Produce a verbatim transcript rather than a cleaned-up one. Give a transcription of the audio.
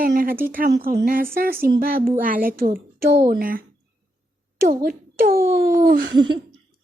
นะคะที่ทำของนาซาซิมบาบูอาและโจโจนะ โจโจ